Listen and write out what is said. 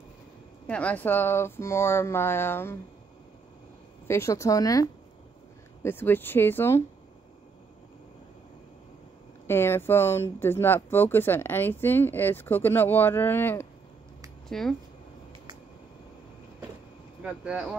Got myself more of my facial toner with witch hazel. And my phone does not focus on anything. It's coconut water in it too. Got that one.